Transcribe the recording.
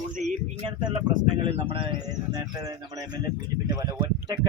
അതുകൊണ്ട് ഈ ഇങ്ങനത്തെയുള്ള പ്രശ്നങ്ങളിൽ നമ്മുടെ നേരത്തെ നമ്മുടെ MLA സൂചിപ്പിച്ച പോലെ ഒറ്റ.